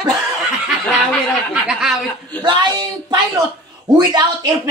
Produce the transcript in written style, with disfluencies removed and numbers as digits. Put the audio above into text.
Grabe, grabe. Flying pilot without airplane.